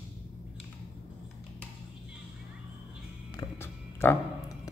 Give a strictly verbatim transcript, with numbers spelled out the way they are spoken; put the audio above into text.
Pronto, tá?